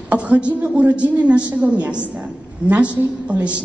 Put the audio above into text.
Obchodzimy urodziny naszego miasta, naszej Oleśnicy.